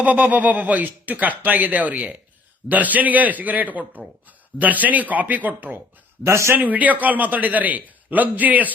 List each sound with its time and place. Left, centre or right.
0.0 s speech: right
6.2 s a man's voice: right
6.6 s speech: right